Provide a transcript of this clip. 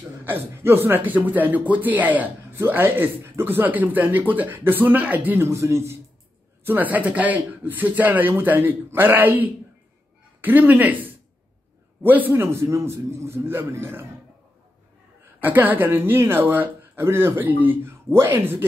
Yau suna kashe mutane ko ta yaya, su IS duka suna kashe mutane ko ta da sunan addinin Musulunci. Suna sata kayan su canaye mutane, barayi, criminals. Wai su ne musulmi, musulmi, musulmi zamanin gana mu. Akan haka nan ni nawa abin da zan faɗi ne wa'anda suke.